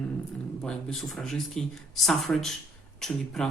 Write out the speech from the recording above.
Bo jakby sufrażystki, suffrage, czyli prawo.